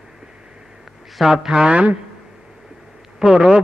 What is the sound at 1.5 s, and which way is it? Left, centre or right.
Speech, right.